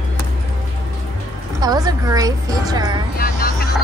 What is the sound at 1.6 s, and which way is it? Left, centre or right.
A woman's voice, centre.